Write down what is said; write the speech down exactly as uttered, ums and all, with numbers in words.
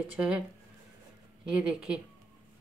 अच्छा है। ये देखिए।